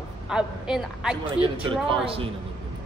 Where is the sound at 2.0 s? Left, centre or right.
Centre.